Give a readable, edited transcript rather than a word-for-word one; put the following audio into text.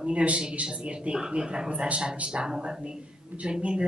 Minőség és az érték létrehozását is támogatni. Úgyhogy mind.